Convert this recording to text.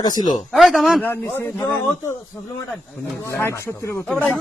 টাকা ছিল? 60-70 মতো।